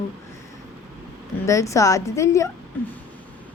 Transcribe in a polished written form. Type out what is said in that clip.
എന്തായാലും സാധ്യതയില്ല.